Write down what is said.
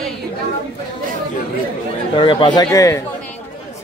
Pero lo que pasa es que...